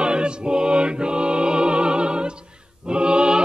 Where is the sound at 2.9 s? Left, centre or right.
Right.